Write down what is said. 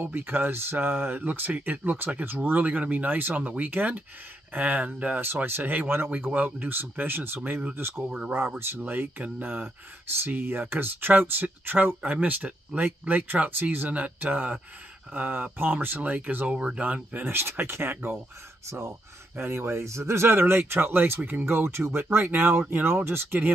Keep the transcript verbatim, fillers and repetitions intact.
Because uh, it looks it looks like it's really gonna be nice on the weekend. And uh, so I said, hey, why don't we go out and do some fishing? So maybe we'll just go over to Robertson Lake and uh, see, because uh, trout, trout, I missed it. Lake, lake trout season at uh, uh, Palmerston Lake is over, done, finished. I can't go. So anyways, there's other lake trout lakes we can go to, but right now, you know, just get him.